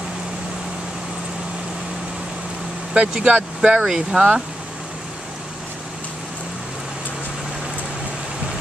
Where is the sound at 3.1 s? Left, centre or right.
Right.